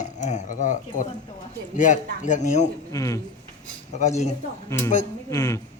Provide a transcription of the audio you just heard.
แล้วก็กดเลือกนิ้ว อืม แล้วก็ยิง อืม ปึ๊ก อืม